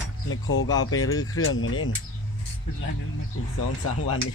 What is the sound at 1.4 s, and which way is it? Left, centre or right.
Speech, left.